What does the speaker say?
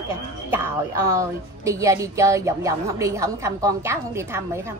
Kìa. Trời ơi, đi ra đi chơi vòng vòng không đi, không thăm con cháu, không đi thăm mày thăm.